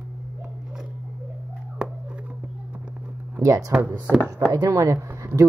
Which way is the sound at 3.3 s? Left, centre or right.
Right.